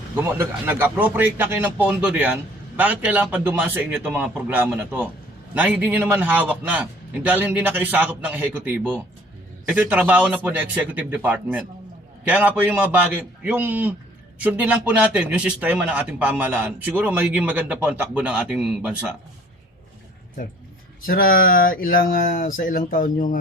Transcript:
Nag-appropriate na kayo ng pondo diyan, bakit kailangan pa dumaan sa inyo itong mga programa na to? Na hindi nyo naman hawak na. Dahil hindi na kayo sakop ng ehekutibo. Ito yung trabaho na po ng executive department. Kaya nga po yung mga bagay, yung sundin lang po natin yung sistema ng ating pamahalaan, siguro magiging maganda po ang takbo ng ating bansa. Sir, sa ilang taon yung